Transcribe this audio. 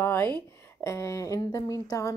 In the meantime.